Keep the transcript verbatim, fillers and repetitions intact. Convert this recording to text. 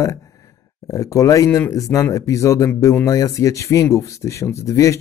Kolejnym znanym epizodem był najazd Jaćwingów z tysiąc dwieście.